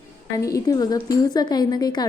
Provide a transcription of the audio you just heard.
आणि इथे बघा, पिहूचा काही ना काही.